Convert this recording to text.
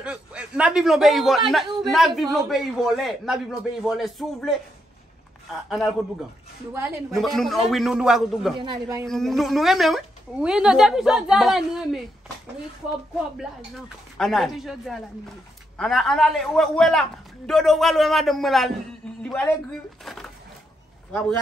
N ap viv nan peyi vòlè, n ap viv nan peyi vòlè, n ap viv nan peyi vòlè, si w vle. Ann al kot ougan. Nou prale, nou prale. Wi, nou al kot ougan. Nou renmen, wi. Wi, nou depi jodi a la nou renmen. Wi, kòb, kòb, lajan. Ann ale. Depi jodi a la nou renmen. Ann ale, ou wè la, Dodo pral wè madanm mwen la, li pral egri wi. W ap.